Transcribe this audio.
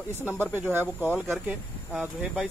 इस नंबर पे जो है वो कॉल करके ज़ुहैब भाई।